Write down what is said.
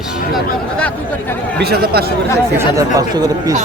20,500 করে চাইছি। 20,500 করে পিস।